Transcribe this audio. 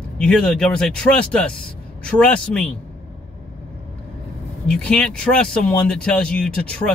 You hear the government say, trust us, trust me. You can't trust someone that tells you to trust.